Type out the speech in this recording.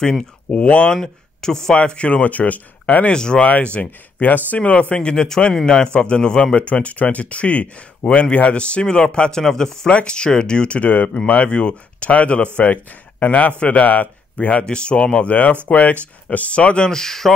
Between 1 to 5 kilometers and is rising. We had similar thing in the 29th of the November 2023 when we had a similar pattern of the flexure due to the, in my view, tidal effect. And after that, we had this swarm of the earthquakes, a sudden